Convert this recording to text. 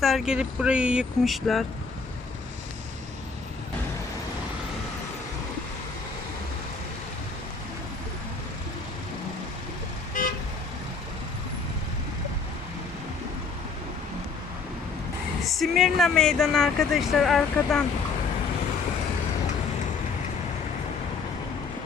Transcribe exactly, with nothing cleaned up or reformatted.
Gelip burayı yıkmışlar. Simirna Meydanı arkadaşlar arkadan.